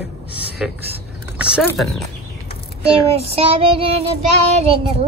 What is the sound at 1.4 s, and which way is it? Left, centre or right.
Speech, centre.